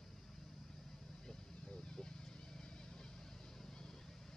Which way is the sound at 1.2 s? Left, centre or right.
Centre.